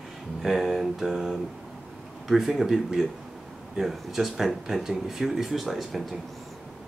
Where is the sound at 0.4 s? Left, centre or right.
Centre.